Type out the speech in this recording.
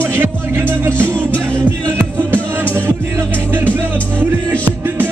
والحوار كما مكتوب، ليلة غير في الدار وليلة غير حدا الباب وليلة شد.